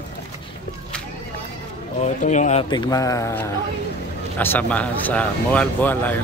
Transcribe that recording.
Oh, ito yung ating mga kasamahan sa Moalboal.